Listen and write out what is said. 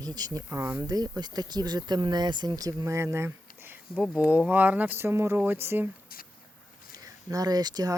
Магічні анди, ось такі вже темнесенькі в мене. Бобо гарна в цьому році. Нарешті.